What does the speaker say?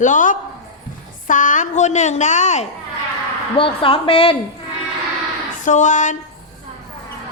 ลบ3คูณ1ได้ บวก2เป็น ส่วน